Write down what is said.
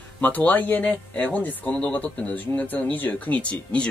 まあ、とはいえね、本日この動画撮ってるのは12月の29日、